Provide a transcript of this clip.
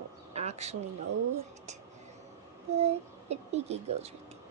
Actually know it, but I think it goes right there.